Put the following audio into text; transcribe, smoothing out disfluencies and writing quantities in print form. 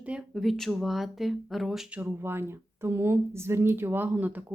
Відчувати розчарування. Тому зверніть увагу на таку.